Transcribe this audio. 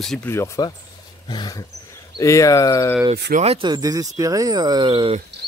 Aussi plusieurs fois. Et Fleurette, désespérée,